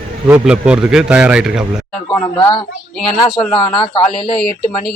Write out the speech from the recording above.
ரோப்பில் போகிறதுக்கு தயாராகிட்டு இருக்காப்புல. இருக்கோம் நம்ம. இங்கே என்ன சொல்கிறாங்கன்னா, காலையில் 8 மணிக்கு.